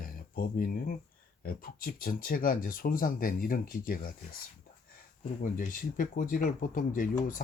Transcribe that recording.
법인은 북집 전체가 이제 손상된 이런 기계가 되었습니다. 그리고 이제 실패 꽂이를 보통 이제 요.